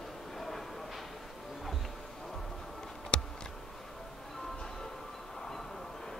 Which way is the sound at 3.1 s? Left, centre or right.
Left.